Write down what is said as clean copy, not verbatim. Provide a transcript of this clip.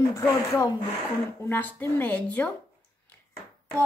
Un rombo con un astro in mezzo.